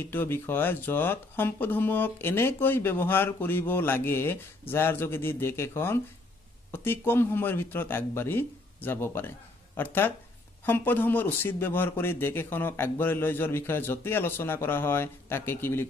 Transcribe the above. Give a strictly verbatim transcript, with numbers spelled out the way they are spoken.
বিষয় য'ত সম্পদসমূহক এনেকৈ ব্যৱহাৰ কৰিব লাগে যাৰ যোগেদি দেশ এখন অতি কম সময়ৰ ভিতৰত আগবাঢ়ি যাব পাৰে। অৰ্থাৎ সম্পদসমূহৰ উচিত ব্যৱহাৰ কৰি দেশ এখনক আগবঢ়াই লৈ যোৱাৰ বিষয়ে য'তেই আলোচনা কৰা হয়, তাকে কি বুলি?